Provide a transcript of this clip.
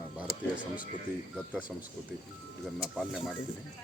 ಭಾರತೀಯ ಸಂಸ್ಕೃತಿ, ದತ್ತ ಸಂಸ್ಕೃತಿ ಇದನ್ನು ಪಾಲನೆ ಮಾಡ್ತೀನಿ.